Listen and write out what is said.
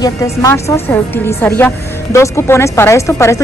Es marzo, se utilizaría dos cupones para esto. Para esto.